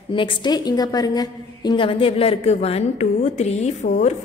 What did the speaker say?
Next இங்கே பாருங்கள், இங்கே வந்து எவ்வளோ இருக்குது? 1 2 3 4.